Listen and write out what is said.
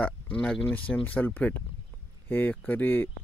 Magnesium sulphate हे एकरी.